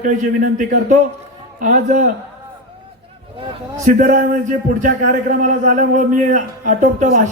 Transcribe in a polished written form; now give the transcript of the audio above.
कळकळीची विनंती करतो. आज सिद्धरामय्याची पुढच्या कार्यक्रमाला झाल्यामुळे मी आटोपतं भाषण.